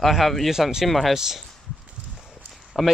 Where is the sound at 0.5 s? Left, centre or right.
Centre.